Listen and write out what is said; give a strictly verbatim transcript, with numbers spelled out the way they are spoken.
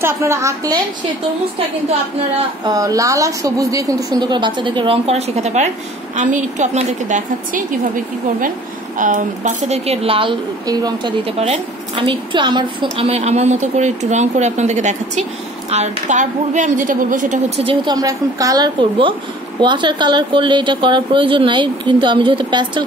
আপনারা আঁকলেন, সেই তরমুজটা কিন্তু আপনারা লাল আর সবুজ দিয়ে কিন্তু সুন্দর করে বাচ্চাদেরকে রং করা শেখাতে পারেন। আমি একটু আপনাদেরকে দেখাচ্ছি কিভাবে কি করবেন। বাচ্চাদেরকে লাল এই রংটা দিতে পারেন। আমি একটু আমার আমার মতো করে একটু রং করে আপনাদেরকে দেখাচ্ছি। আর তার পূর্বে আমি যেটা বলবো সেটা হচ্ছে, যেহেতু আমরা এখন কালার করব, ওয়াটার কালার করলে এটা করার প্রয়োজন নাই, কিন্তু আমি যেহেতু প্যাস্টেল।